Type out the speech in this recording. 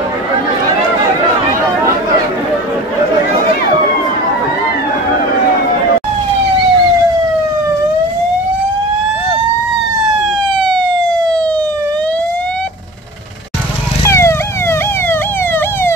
(no speech)